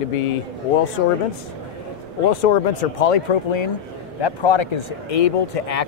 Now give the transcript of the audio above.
To be oil sorbents. Oil sorbents are polypropylene. That product is able to act